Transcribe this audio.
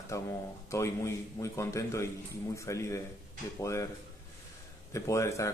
Estoy muy, muy contento y muy feliz de poder estar.